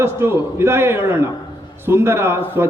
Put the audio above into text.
ಆದಷ್ಟು ವಿದಾಯ ಹೇಳೋಣ. ಸುಂದರ ಸ್ವಚ್ಛ.